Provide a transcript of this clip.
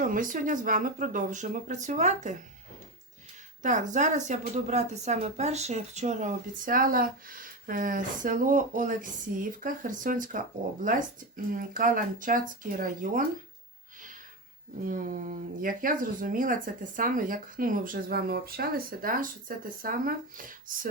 Ми сьогодні з вами продовжуємо працювати. Так, зараз я буду брати саме перше, як вчора обіцяла, село Олексіївка, Херсонська область, Каланчацький район. Як я зрозуміла, це те саме, як, ну, ми вже з вами общалися, да, що це те саме.